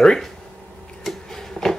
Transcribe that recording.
Battery.